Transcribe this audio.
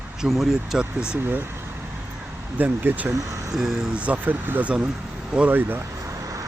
Cumhuriyet Caddesi ve den geçen Zafer Plaza'nın orayla.